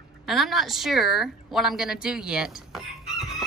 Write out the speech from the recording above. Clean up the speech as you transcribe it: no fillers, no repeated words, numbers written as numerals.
And I'm not sure what I'm going to do yet.